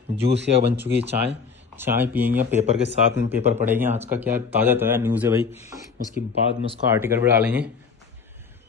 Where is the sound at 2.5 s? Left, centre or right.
Right.